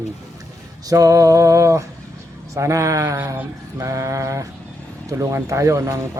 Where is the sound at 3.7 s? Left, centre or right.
Right.